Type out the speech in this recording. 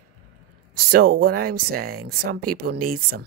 So what I'm saying, some people need some